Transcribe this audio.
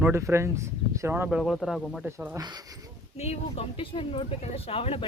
ನೋಡಿ ಫ್ರೆಂಡ್ಸ್, ಶ್ರವಣ ಬೆಳಗೊಳ ಥರ ಗೊಮ್ಮಟೇಶ್ವರ. ನೀವು ಗೊಮ್ಮಟೇಶ್ವರ ನೋಡ್ಬೇಕಾದ್ರೆ ಶ್ರಾವಣ.